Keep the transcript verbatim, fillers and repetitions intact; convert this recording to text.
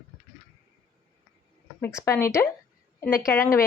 Mix பண்ணிவிட்டு இந்த கிழங்கு.